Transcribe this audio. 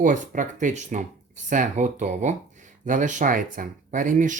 Ось практично все готово. Залишається перемішати.